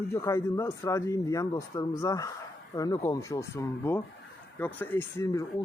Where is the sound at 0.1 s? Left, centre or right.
Centre.